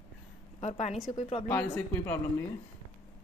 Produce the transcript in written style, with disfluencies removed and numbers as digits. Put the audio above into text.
और पानी से कोई प्रॉब्लम? पानी से कोई प्रॉब्लम नहीं है।